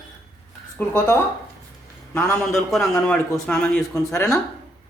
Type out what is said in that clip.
స్కూల్కి పోతావా? నానమ్మని తోలుకొని అంగన్వాడికో స్నానం చేసుకొని, సరేనా?